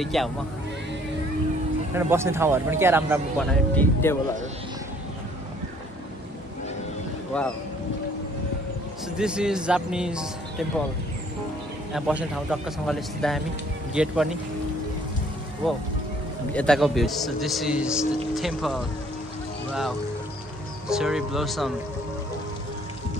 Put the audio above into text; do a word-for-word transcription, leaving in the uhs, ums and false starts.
क्या हो म होइन बस्ने ठाउँहरू पनि क्या राम्रो राम्रो बनायो T टेबलहरू। Wow, so this is Japanese temple. यहाँ बस्ने ठाउँ टक्कसँगले यस्तो दामी, गेट पनि हो। यताको view. So this is the temple. Wow, cherry blossom.